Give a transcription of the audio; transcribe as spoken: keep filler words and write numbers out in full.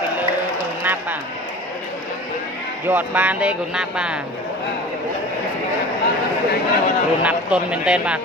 ពីលើគ្រូណាប់បាទ យកអត់បានទេគ្រូណាប់បាទ គ្រូណាប់ទុនមែនទែនបាទ។